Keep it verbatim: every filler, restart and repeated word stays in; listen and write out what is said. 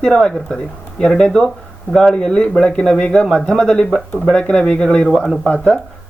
ಸ್ಥಿರವಾಗಿರ್ತದೆ. ಎರಡನೇದು, ಗಾಳಿಯಲ್ಲಿ ಬೆಳಕಿನ ವೇಗ ಮಾಧ್ಯಮದಲ್ಲಿ ಬ- ಬೆಳಕಿನ ವೇಗಗಳಿರುವ ಅನುಪಾತ.